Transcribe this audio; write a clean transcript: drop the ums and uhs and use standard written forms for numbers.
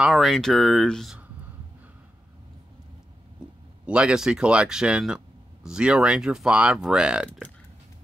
Power Rangers Legacy Collection, Zeo Ranger 5 Red.